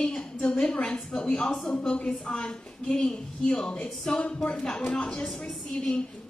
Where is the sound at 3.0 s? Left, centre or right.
Centre.